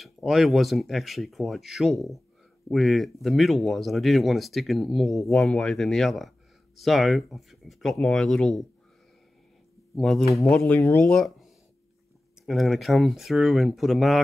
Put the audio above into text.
I wasn't actually quite sure where the middle was, and I didn't want to stick in more one way than the other. So I've got my little modeling ruler, and I'm going to come through and put a mark.